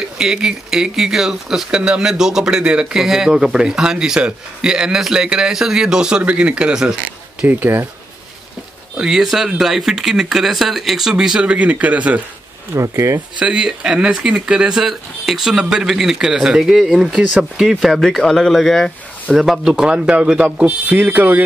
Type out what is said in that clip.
एक ही के उसके अंदर हमने दो कपड़े दे रखे हैं। दो कपड़े। हाँ जी सर, ये NS लेकर आए सर, ये 200 रुपए की निक्कर है सर। ठीक है। और ये sir dry fit की निक्कर है सर, 120 रुपए की निक्कर है sir. Okay. Sir ये NS की निक्कर है सर, 190 रुपए की निक्कर है सर। देखिए इनकी सबकी फैब्रिक अलग अलग है। जब आप दुकान पे आओगे तो आपको फील करोगे।